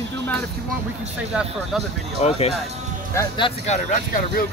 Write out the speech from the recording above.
Do, Matt, if you want, we can save that for another video. Okay. That's got a real